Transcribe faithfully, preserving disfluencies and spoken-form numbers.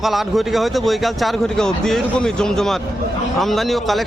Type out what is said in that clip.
সকাল আট ঘটিকা হয়তো বৈকাল চার ঘটিকা অবধি এরকমই জমজমাট আমদানি ও কালেকশন।